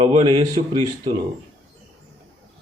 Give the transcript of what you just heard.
ప్రభువైన యేసుక్రీస్తును.